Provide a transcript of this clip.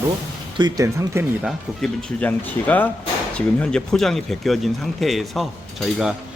투입된 상태입니다. 도끼 분출 장치가 지금 현재 포장이 벗겨진 상태에서 저희가